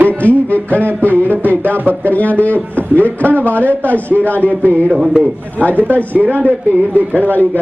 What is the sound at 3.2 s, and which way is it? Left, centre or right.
Speech, right.